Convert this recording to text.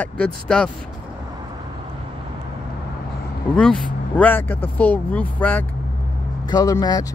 Good stuff. Roof rack, got the full roof rack, color match.